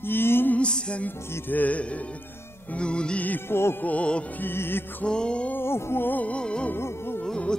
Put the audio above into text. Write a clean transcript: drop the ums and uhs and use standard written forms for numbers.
인생길에 눈이 오고 비가.